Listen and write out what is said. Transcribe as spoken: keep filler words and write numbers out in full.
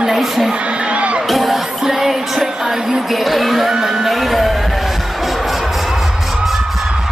Nation. Slay trick or you get eliminated.